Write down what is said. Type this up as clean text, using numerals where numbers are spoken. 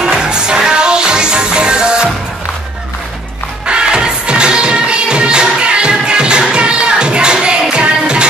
Hasta la vida loca, loca, loca, loca, te encanta.